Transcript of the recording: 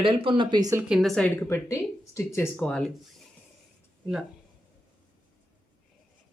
వెడల్పున్న పీసులు కింద సైడ్కి పెట్టి స్టిచ్ చేసుకోవాలి ఇలా.